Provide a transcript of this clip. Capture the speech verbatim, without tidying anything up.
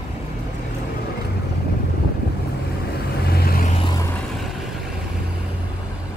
(no speech)